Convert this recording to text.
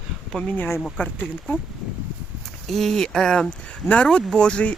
Поміняємо картинку. І народ Божий.